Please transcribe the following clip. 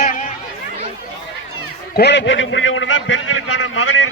கோல போட்டி முடிஞ்ச உடனே தான் பெண்களுக்கான மகளிர்.